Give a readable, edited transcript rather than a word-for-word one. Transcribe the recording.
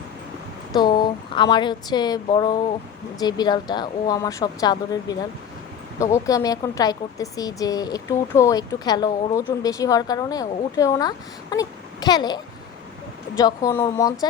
তো আমার হচ্ছে বড় যে বিড়ালটা, ও আমার সবচেয়ে আদরের বিড়াল। তো ওকে আমি এখন ট্রাই করতেছি যে একটু উঠো, একটু খেলো। ওর ওজন বেশি হওয়ার কারণে ও উঠেও না, মানে খেলে যখন ওর মন চায়।